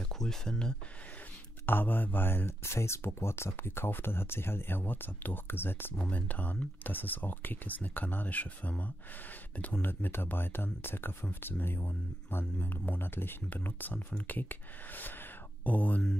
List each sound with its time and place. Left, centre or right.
0.1 s speech: centre
1.7 s speech: left